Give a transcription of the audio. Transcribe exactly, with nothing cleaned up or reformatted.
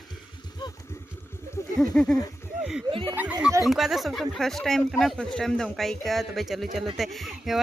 उनका तो सब first time कना, फर्स्ट टाइम तो उनका ही का तबे चलो चलो ते।